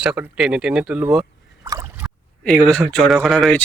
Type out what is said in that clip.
করে টেনে টেনে তুলবো। এগুলো সব জড়ো করা রয়েছে।